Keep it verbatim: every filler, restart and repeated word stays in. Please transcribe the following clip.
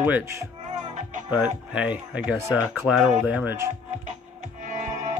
Witch. But hey, I guess uh, collateral damage.